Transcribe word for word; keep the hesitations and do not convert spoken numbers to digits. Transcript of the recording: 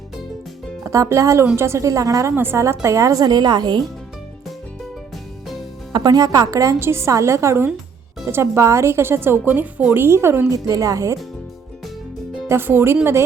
आता आपला हा लोणच्यासाठी लागणारा मसाला तयार झालेला आहे. आपण ह्या काकड्यांची सालं काढून त्याच्या बारीक अशा चौकोनी फोडीही करून घेतलेल्या आहेत. त्या फोडींमध्ये.